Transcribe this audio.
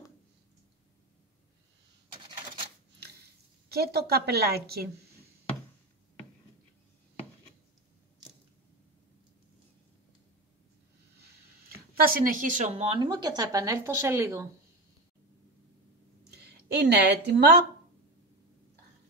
Και το καπελάκι. Θα συνεχίσω μόνιμο και θα επανέλθω σε λίγο. Είναι έτοιμα.